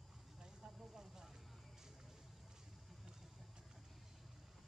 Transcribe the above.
តែថារូបអង្គ។